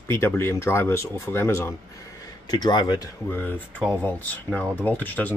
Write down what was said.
PWM drivers off of Amazon to drive it with 12 volts. Now the voltage doesn't